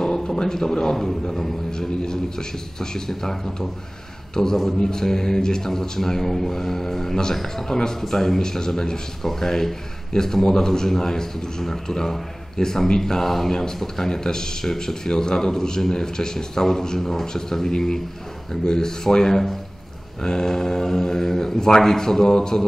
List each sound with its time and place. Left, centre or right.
0.0 s a man's voice: centre
8.0 s speech: centre
8.4 s a man's voice: left
13.0 s a man's voice: centre